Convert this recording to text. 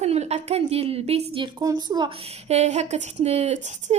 من الأركان ديال البيت ديالكم، سواء هكا تحت.